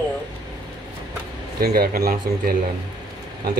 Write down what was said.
Dia nggak akan langsung jalan. Nanti.